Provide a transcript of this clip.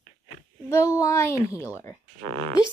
The Lion Healer. This